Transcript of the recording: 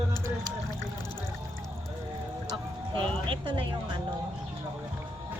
Okay, ito na yung ano.